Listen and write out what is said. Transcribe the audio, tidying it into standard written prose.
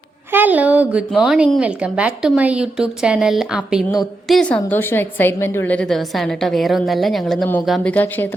Hello, good morning, welcome back to my YouTube channel. അപ്പോൾ ഇന്ന് ഒത്തിരി സന്തോഷവും എക്സൈറ്റ്മെൻറ്റും ഉള്ളൊരു ദിവസമാണ് കേട്ടോ. വേറെ ഒന്നല്ല, ഞങ്ങളിന്ന് മൂകാംബിക ക്ഷേത്രം.